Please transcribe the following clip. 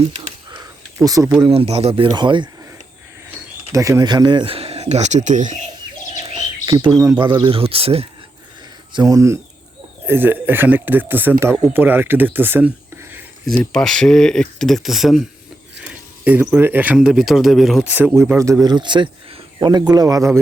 প্রচুর পরিমাণ বাধা বের হয়। দেখেন এখানে গাছটিতে কি পরিমাণ বাধা বের হচ্ছে। যেমন এই যে এখানে একটি দেখতেছেন, তার উপরে আরেকটি দেখতেছেন, এই যে পাশে একটি দেখতেছেন, এরপরে এখান দিয়ে ভিতর দিয়ে বের হচ্ছে, ওই পাশ দিয়ে বের হচ্ছে, অনেকগুলা বাধা।